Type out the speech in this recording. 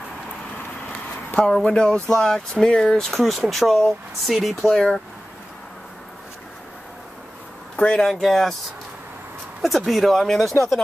Power windows, locks, mirrors, cruise control, CD player. Great on gas. It's a Beetle. I mean, there's nothing